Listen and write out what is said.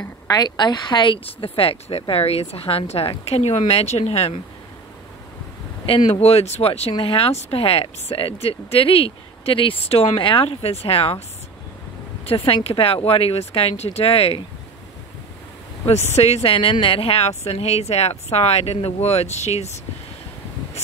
I hate the fact that Barry is a hunter. Can you imagine him in the woods watching the house, perhaps? Did he storm out of his house to think about what he was going to do? Was Suzanne in that house and he's outside in the woods? She's